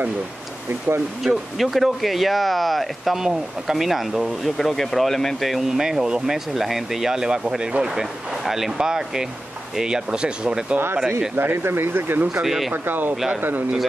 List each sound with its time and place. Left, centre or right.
1.2 s speech: centre
5.8 s speech: centre
11.3 s speech: right
12.4 s speech: centre
12.7 s speech: right